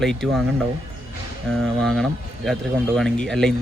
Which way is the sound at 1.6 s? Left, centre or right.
Centre.